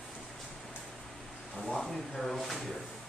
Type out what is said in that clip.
I'm walking in parallel to here.